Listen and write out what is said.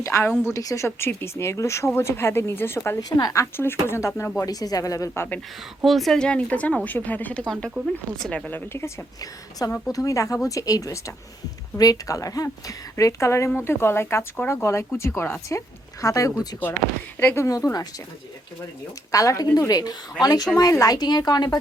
আড়ং বুটিক্সের সব থ্রি পিস নিয়ে, এগুলো সব হচ্ছে ভাইয়াদের নিজস্ব কালেকশন। আর 48 পর্যন্ত আপনারা body size available পাবেন। হোলসেল যারা নিতে চান অবশ্যই ভাইয়াদের সাথে কন্ট্যাক্ট করবেন, হোলসেল অ্যাভেলেবেল, ঠিক আছে? সো আমরা প্রথমেই দেখাবো হচ্ছে এই ড্রেসটা, রেড কালার। হ্যাঁ, রেড কালারের মধ্যে গলায় কাজ করা, গলায় কুচি করা আছে, হাতায় কুচি করা। এটা একদম নতুন আসছে। একেবারে নিউ। কালারটা কিন্তু রেড। অনেক সময় লাইটিং এর কারণে বা